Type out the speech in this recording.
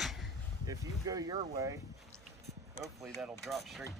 If you go your way, hopefully that'll drop straight.